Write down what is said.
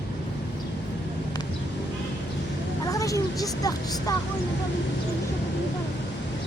Arkadaşım cıstak cıstak oynatalım.